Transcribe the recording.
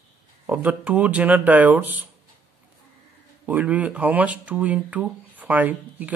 of the two Zener diodes will be how much? 2 into 5 equal.